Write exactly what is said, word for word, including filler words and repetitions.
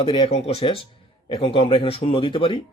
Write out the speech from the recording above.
আমাদের এক অঙ্ক শেষ। এক অঙ্ক আমরা এখানে শূন্য দিতে পারি।